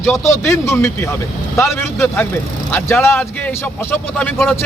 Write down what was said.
যতদিন দুর্নীতি হবে তার বিরুদ্ধে থাকবে। আর যারা আজকে এইসব অসভ্যতামি করেছে।